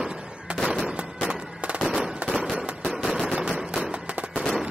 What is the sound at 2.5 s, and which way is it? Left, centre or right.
Firecracker, right.